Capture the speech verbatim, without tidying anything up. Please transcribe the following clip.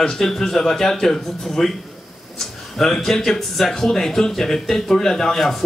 Ajouter le plus de vocales que vous pouvez. Euh, quelques petits accros d'un tune qui n'avaient peut-être pas eu la dernière fois.